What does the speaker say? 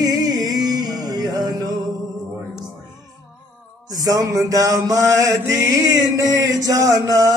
هنوز. زم د مدینه جانا.